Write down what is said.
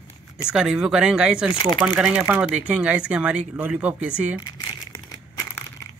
इसका रिव्यू करेंगे गाइस और इसको ओपन करेंगे अपन और देखेंगे गाइस कि हमारी लॉलीपॉप कैसी है।